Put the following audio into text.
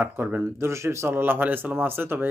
পাঠ করবেন। দুরূদ শরীফ সাল্লাল্লাহু আলাইহি সাল্লাম আছে, তবে।